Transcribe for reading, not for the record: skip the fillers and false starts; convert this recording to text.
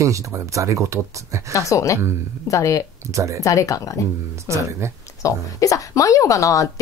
心とかでもザレ言ってね。あ、そうね。うん。ザレ、ザレ。ザレ感がね。うん、ザレね。そう。でさ、万葉仮名っ